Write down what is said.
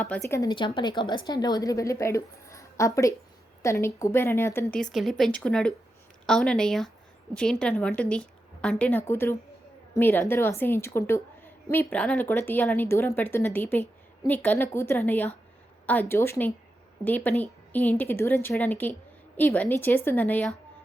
ఆ పసికందుని చంపలేక బస్టాండ్లో వదిలి వెళ్ళిపోయాడు. అప్పుడే తనని కుబేర్ అనే అతను తీసుకెళ్ళి పెంచుకున్నాడు. అవునన్నయ్య, ఏంట్రా నువ్వు అంటుంది? అంటే నా కూతురు మీరందరూ అసహించుకుంటూ మీ ప్రాణాలు కూడా తీయాలని దూరం పెడుతున్న దీపే నీ కన్న కూతురు అన్నయ్య. ఆ జోష్ని దీపని ఈ ఇంటికి దూరం చేయడానికి ఇవన్నీ చేస్తుందన్నయ్య.